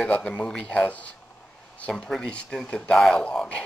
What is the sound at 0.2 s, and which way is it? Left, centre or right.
Speech, centre.